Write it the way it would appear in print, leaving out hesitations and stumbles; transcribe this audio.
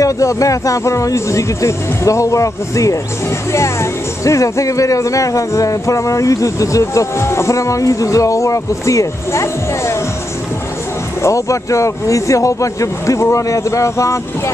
Of the marathon, put them on YouTube so you can see, the whole world can see it. Yeah. Seriously, I'm taking a video of the marathon and put them on YouTube so I put them on YouTube so the whole world can see it. That's good. A whole bunch of, you see a whole bunch of people running at the marathon? Yeah.